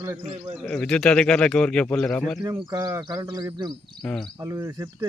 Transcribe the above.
విద్యుత్ అధికారులకు ఎవరికి చెప్పలేరా మరి? చెప్పినాం, కరెంటులో చెప్పినాం. వాళ్ళు చెప్తే.